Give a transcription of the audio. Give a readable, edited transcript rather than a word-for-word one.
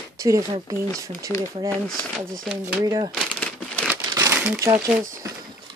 Two different beans from two different ends of the same burrito. Muchachos.